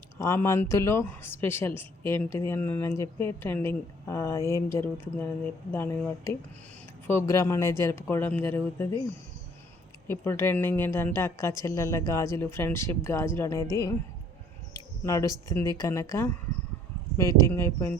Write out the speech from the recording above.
ఆ మంత్లో స్పెషల్స్ ఏంటిది అని చెప్పి ట్రెండింగ్ ఏం జరుగుతుంది అని చెప్పి దానిని బట్టి ప్రోగ్రామ్ అనేది జరుపుకోవడం జరుగుతుంది. ఇప్పుడు ట్రెండింగ్ ఏంటంటే అక్క చెల్లెళ్ళ గాజులు, ఫ్రెండ్షిప్ గాజులు అనేది నడుస్తుంది కనుక మీటింగ్ అయిపోయిన.